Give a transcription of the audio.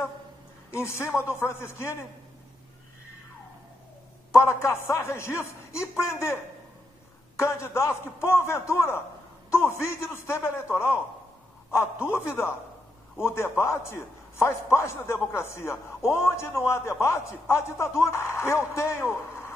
Em cima do Francischini para caçar registros e prender candidatos que, porventura, duvidem do sistema eleitoral. A dúvida, o debate, faz parte da democracia. Onde não há debate, há ditadura. Eu tenho.